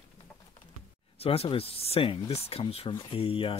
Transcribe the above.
So as I was saying, this comes from a